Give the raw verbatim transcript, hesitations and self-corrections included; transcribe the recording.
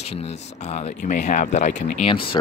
Questions uh, that you may have that I can answer.